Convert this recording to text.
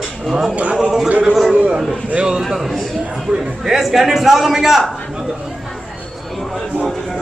Yes, candidates రావాలమ్మా ఇంకా.